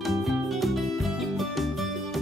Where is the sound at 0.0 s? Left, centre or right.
Centre.